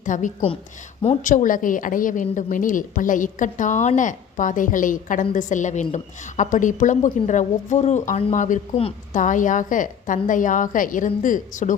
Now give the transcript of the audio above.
தவிக்கும். மோட்ச உலகை அடைய வேண்டுமெனில் பல இக்கட்டான பாதைகளை கடந்து செல்ல வேண்டும். அப்படி புலம்புகின்ற ஒவ்வொரு ஆன்மாவிற்கும் தாயாக தந்தையாக இருந்து.